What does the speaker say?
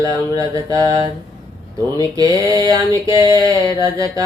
রাজাকার। তুমি কে আমি কে রাজাকার।